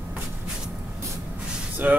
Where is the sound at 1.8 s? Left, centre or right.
Centre.